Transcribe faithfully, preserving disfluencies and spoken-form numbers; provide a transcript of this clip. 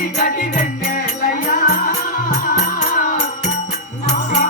చీకటి వెన్నెలయ్యా.